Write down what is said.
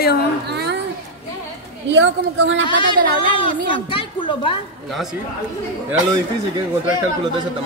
Ah. Y yo como que con las patas de la blanca, mira. Son cálculos, ¿va? Ah, sí. Era lo difícil que encontrar cálculos de ese tamaño.